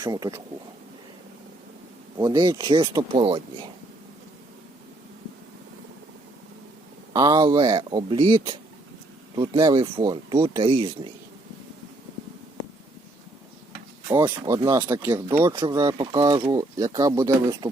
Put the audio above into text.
Точку. Вони чисто породні. Але обліт, трутневий фон тут різний. Ось одна з таких дочок, зараз покажу, яка буде виступати.